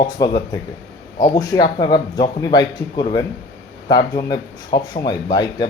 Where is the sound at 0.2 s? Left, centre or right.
Centre.